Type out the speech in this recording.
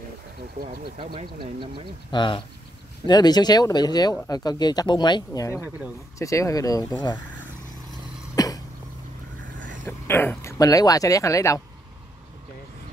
Của ổng là sáu mấy, cái này năm mấy. À. Nó bị xéo xéo, nó bị xéo xéo. À, con kia chắc bốn mấy. Xéo hai cái đường. Xéo xéo hai cái đường đúng rồi. Mình lấy qua Sa Đéc hay lấy đâu?